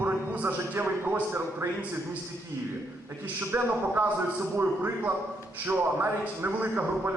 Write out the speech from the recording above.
Боротьбу за життєвий простір українців в місті Києві, які щоденно показують собою приклад, що навіть невелика група.